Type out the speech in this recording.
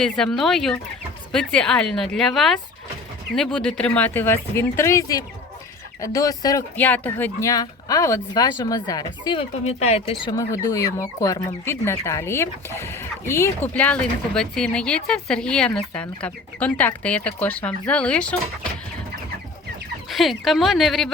За мною спеціально для вас. Не буду тримати вас в інтризі до 45-го дня, а от зважимо зараз. Всі ви пам'ятаєте, що ми годуємо кормом від Наталії і купляли інкубаційне яйце в Сергія Носенка. Контакти я також вам залишу. Come on, everybody.